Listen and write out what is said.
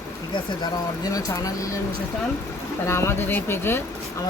ঠিক আছে, যারা original China linen নিতে চান তারা আমাদের এই পেজে।